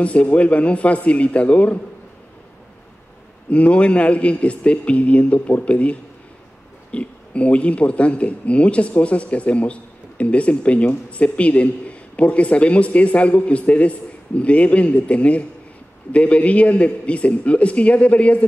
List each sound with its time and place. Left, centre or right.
0.0 s a man's voice: left
3.4 s a man's voice: left